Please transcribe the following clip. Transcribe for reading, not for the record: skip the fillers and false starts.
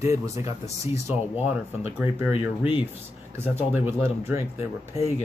Did was they got the sea salt water from the Great Barrier Reefs, because that's all they would let them drink. They were pagan.